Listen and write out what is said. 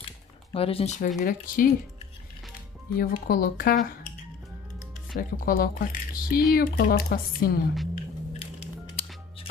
Agora a gente vai vir aqui e eu vou colocar... Será que eu coloco aqui ou coloco assim, ó? Acho que